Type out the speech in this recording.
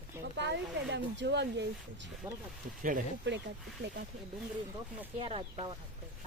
પપ્પા આવી છે, આમ જોવા ગયા છે. બરોબર. ખેડે હે. ઉપલે કાંઠે. ડુંગળી રોટલો ક્યારે જ પાવાના.